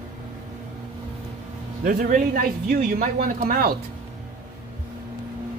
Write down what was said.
There's a really nice view. You might want to come out.